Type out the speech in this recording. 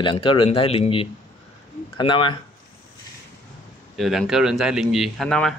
两个人在淋雨，看到吗？有两个人在淋雨，看到吗？